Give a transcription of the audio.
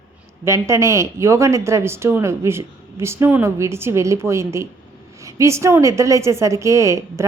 వెంటనే యోగనిద్ర విష్ణువును విడిచి వెళ్ళిపోయింది. విష్ణువు నిద్రలేచేసరికి.